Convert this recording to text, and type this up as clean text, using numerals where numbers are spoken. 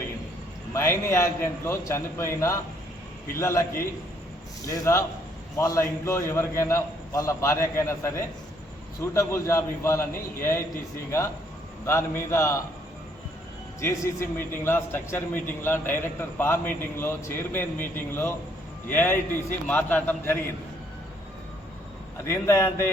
జరిగింది. మైన్ యాక్సిడెంట్లో చనిపోయిన పిల్లలకి లేదా వాళ్ళ ఇంట్లో ఎవరికైనా, వాళ్ళ భార్యకైనా సరే సూటబుల్ జాబ్ ఇవ్వాలని ఏఐటీసీగా దాని మీద జేసీసీ మీటింగ్లా, స్ట్రక్చర్ మీటింగ్లా, డైరెక్టర్ పా మీటింగ్లో, చైర్మన్ మీటింగ్లో ఏఐటీసీ మాట్లాడటం జరిగింది. అదేంటంటే.